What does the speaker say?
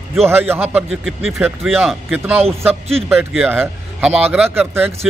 जो है यहाँ पर जो कितनी फैक्ट्रियाँ, कितना वो सब चीज़ बैठ गया है। हम आग्रह करते हैं कि।